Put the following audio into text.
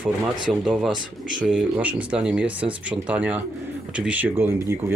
Informacją do Was, czy Waszym zdaniem jest sens sprzątania oczywiście gołębników.